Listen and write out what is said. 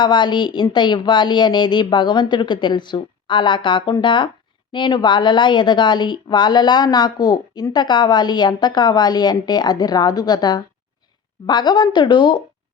కావాలి, ఇంత ఇవ్వాలి అనేది భగవంతుడికి తెలుసు. అలా కాకుండా నేను వాళ్ళలా ఎదగాలి, వాళ్ళలా నాకు ఇంత కావాలి, అంత కావాలి అంటే అది రాదు కదా. భగవంతుడు.